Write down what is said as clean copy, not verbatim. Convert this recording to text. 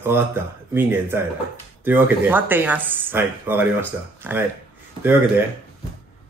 わかった。明年再来。というわけで。待っています。はい、わかりました。はい。というわけで。